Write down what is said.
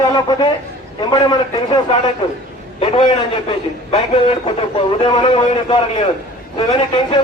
కలవకపోతే ఎంబడే మనకు tension start అవుతుంది, ఎటు పోయాడు అని చెప్పేసి. బైక్ మీద పోయి కొంచెం ఉదయం అనగా పోయిన ఇంతవరకు లేదు. సో ఇవన్నీ టెన్షన్.